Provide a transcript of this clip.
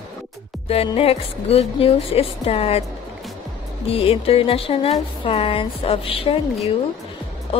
The next good news is that the international fans of Shen Yun.